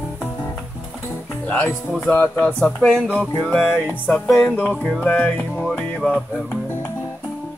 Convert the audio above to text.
L'hai sposata sapendo che lei moriva per me.